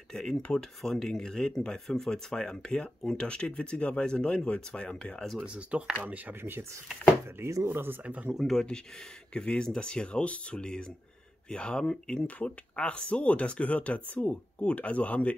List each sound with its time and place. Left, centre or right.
0.1 s speech: centre
5.4 s speech: right
7.3 s speech: right
7.6 s speech: right
8.0 s speech: right
8.5 s speech: centre
12.4 s speech: left